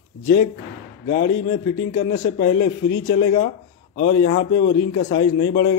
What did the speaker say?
Jack गाड़ी में fitting करने से पहले फ्री चलेगा और यहाँ पे वो रिंग का साइज़ नहीं बढ़ेगा।